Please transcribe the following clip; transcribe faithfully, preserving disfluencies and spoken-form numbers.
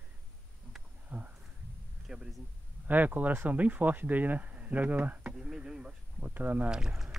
Ó. Que é brezinho. É, coloração bem forte dele, né? Joga lá. Vermelhão embaixo. Bota lá na água.